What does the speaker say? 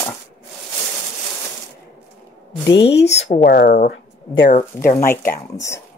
These were their nightgowns.